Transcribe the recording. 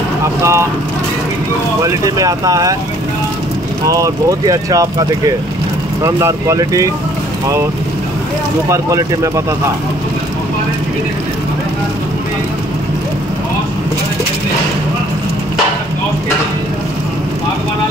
आपका क्वालिटी में आता है और बहुत ही अच्छा आपका देखिए शानदार क्वालिटी और सुपर क्वालिटी में बतासा।